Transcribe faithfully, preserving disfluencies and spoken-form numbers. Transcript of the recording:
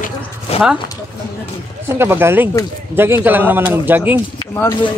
Ha? Saan ka ba galing? Jogging ka lang naman ng jogging. Samahan mo.